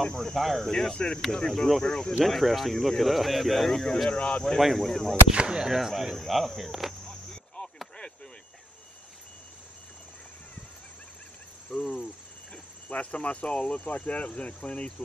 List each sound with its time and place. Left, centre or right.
0.0 s speech: centre
0.4 s speech: centre
0.7 s speech: centre
1.3 s speech: centre
2.2 s speech: centre
4.2 s speech: left
4.7 s speech: centre
5.3 s speech: right
5.6 s speech: centre
6.1 s speech: centre
11.7 s speech: centre
12.8 s speech: left
13.8 s speech: left